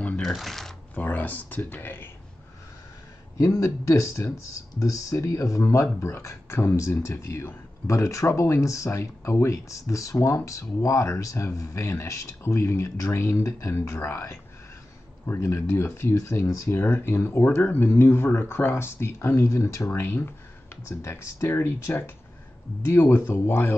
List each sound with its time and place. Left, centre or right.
0.4 s speech: centre
0.9 s speech: left
3.3 s speech: left
4.7 s speech: left
17.0 s speech: left
19.9 s speech: left